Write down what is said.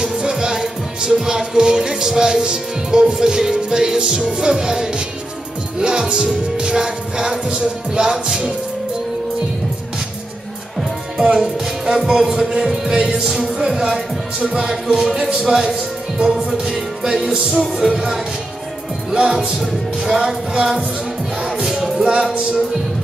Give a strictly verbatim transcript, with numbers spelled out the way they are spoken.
Soeverein, ze maken niks wijs. Bovendien ben je soeverein. Laat ze, graag praten ze, laat ze. Uh, en bovendien ben je soeverein. Ze maken niks wijs. Bovendien ben je soeverein. Laat ze, graag praten ze, laat ze.